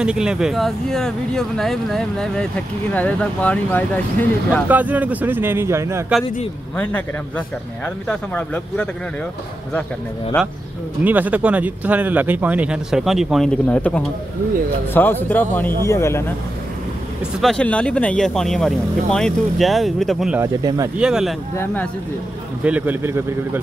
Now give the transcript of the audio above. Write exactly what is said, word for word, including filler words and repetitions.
निकलने पे। काजी वीडियो बनाए बनाए बनाए बनाए थकी किनारे तक पानी मारी दा नहीं पिया। काजी ने कुछ सुनी सुनी नहीं जानी ना। काजी जी मैं ना करे मजाक करने यार, मैं तो हमारा ब्लॉग पूरा तकने हो मजाक करने वाला नहीं। वैसे तो कोना जी तुसाने इलाके च पानी नहीं है तो सड़कां च पानी लेकिन तो कहां साफ सुथरा पानी, ये गल है ना। स्पेशल नाली बनाई है पानी हमारी कि पानी तू जाए थोड़ी तब ला जा डैम है, ये गल है। डैम ऐसे थे। बिल्कुल बिल्कुल बिल्कुल बिल्कुल।